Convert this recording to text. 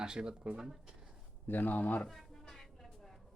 আশীর্বাদ করবেন যেন আমার।